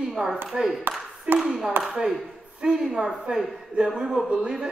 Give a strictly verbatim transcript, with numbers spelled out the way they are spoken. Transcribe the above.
Our faith, feeding our faith, feeding our faith, that we will believe it.